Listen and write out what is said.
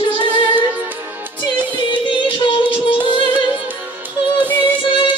紧闭的双唇，何必再？